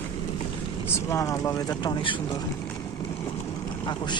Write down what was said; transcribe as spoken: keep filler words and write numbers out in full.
সুবহানাল্লাহ, ওয়েদারটা অনেক সুন্দর, আকর্ষণীয়।